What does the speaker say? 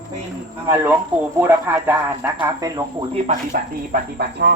เป็นหลวงปู่บูรพาจารย์นะคะ เป็นหลวงปู่ที่ปฏิบัติดีปฏิบัติชอบ